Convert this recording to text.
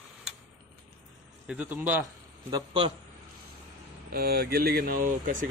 ಇದು ತುಂಬಾ ದಪ್ಪ ಗೆಲ್ಲಿಗೆ ನಾವು ಕಸಿ.